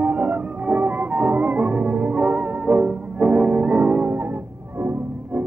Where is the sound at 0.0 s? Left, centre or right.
Right.